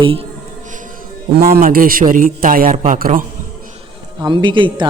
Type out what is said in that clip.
உமா மகேஸ்வரி தாயார் பார்க்குறோம். அம்பிகை.